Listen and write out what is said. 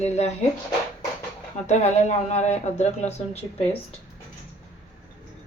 आहे. आता ह्याला लावणार आहे अद्रक लसूणची पेस्ट.